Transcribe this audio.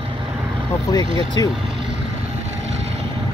Hopefully I can get two.